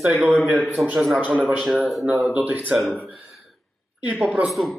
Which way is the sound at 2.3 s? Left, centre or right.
Right.